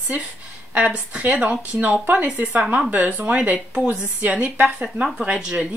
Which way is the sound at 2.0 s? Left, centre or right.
Right.